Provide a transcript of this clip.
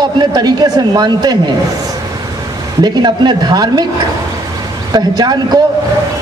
अपने तरीके से मानते हैं, लेकिन अपने धार्मिक पहचान को।